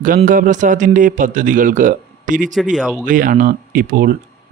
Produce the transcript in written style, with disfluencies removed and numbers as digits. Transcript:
ഗംഗാപ്രസാദിന്റെ പദ്ധതികൾക്ക് തിരിച്ചടിയാവുകയാണ് ഇപ്പോൾ.